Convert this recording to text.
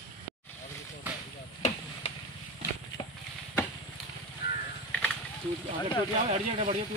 तू टोटिया हट जा, बढ़िया।